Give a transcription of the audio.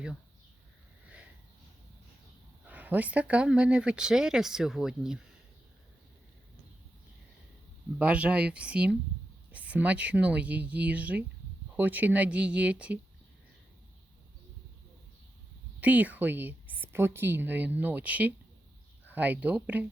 Ось така в мене вечеря сьогодні. Бажаю всім смачної їжі, хоч і на дієті, тихої, спокійної ночі. Хай добре.